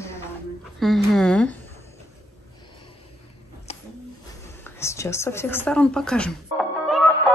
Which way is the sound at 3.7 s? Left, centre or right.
Centre.